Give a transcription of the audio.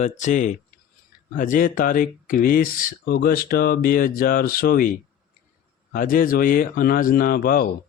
છે. આજે તારીખ 20 ઓગસ્ટ 2024. આજે જોઈએ અનાજના ભાવ.